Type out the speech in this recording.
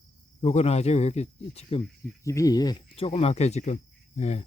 요거는 아주 여기 지금 잎이 조그맣게 지금, 예.